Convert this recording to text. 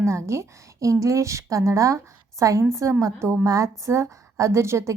ಆಗಿ English, Kannada, science ಮತ್ತು maths ಅದ್ರ ಜೊತೆಗೆ.